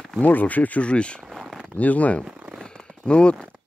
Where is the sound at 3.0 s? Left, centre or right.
Centre.